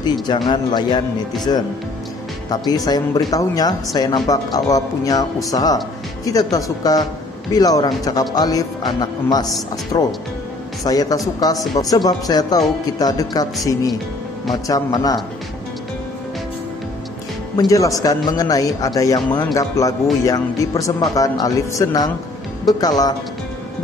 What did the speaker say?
Jangan layan netizen. Tapi saya memberitahunya, saya nampak awak punya usaha. Kita tak suka bila orang cakap Alif anak emas Astro. Saya tak suka sebab saya tahu kita dekat sini macam mana. Menjelaskan mengenai ada yang menganggap lagu yang dipersembahkan Alif senang berkala.